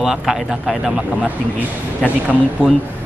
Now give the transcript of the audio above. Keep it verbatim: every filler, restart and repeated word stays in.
Kaedah-kaedah Mahkamah Tinggi. Jadi kami pun.